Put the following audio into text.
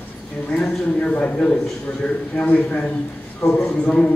and ran to a nearby village where their family friend Koko Ngomo.